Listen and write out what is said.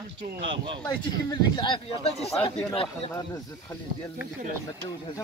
الله يتكمل بك العافية. الله. عرفتي أنا واحد النهار نزلت خليت ديال اللي فيها الماكلة.